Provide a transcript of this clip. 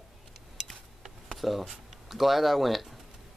So, glad I went.